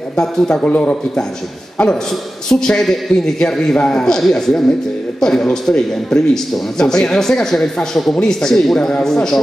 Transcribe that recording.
Battuta con loro più tardi. Allora, succede quindi che arriva... E poi arriva finalmente, poi arriva lo Strega, imprevisto. No, prima dello Strega c'era il fascio comunista, sì, che pure aveva avuto...